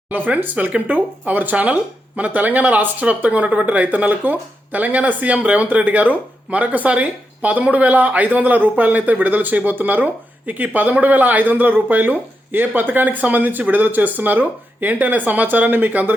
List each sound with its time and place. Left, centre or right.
0.1 s speech: right